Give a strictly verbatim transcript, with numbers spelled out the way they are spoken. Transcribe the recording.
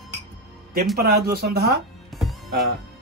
තෙම්පරාදුව සඳහා.